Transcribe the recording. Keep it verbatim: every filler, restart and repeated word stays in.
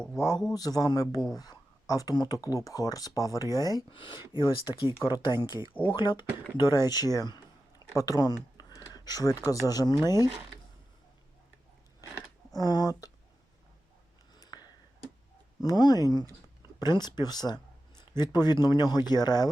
Увагу! З вами був автомотоклуб Horsepower U A. І ось такий коротенький огляд. До речі, патрон швидкозажимний. От. Ну і, в принципі, все. Відповідно, в нього є реверс.